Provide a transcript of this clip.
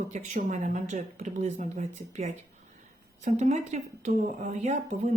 Якщо в мене манжет приблизно 25 см, то я повинна